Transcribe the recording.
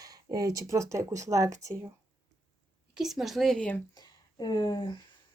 чи просто якусь лекцію. Якісь можливі.